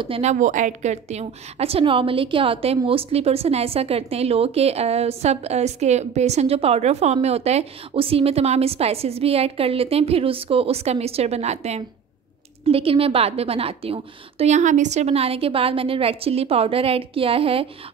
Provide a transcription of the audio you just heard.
होते हैं ना, वो ऐड करती हूँ। अच्छा, नॉर्मली क्या होता है, मोस्टली पर्सन ऐसा करते हैं लोग कि सब इसके बेसन जो पाउडर फॉर्म में होता है उसी में तमाम स्पाइसेस भी ऐड कर लेते हैं, फिर उसको उसका मिक्सचर बनाते हैं, लेकिन मैं बाद में बनाती हूँ। तो यहाँ मिक्सचर बनाने के बाद मैंने red chilli powder add किया है।